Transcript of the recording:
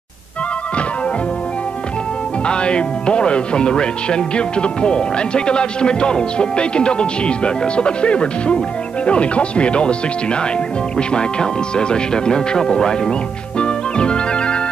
I borrow from the rich and give to the poor and take the lads to McDonald's for bacon double cheeseburgers or their favorite food. It only cost me $1.69, which my accountant says I should have no trouble writing off.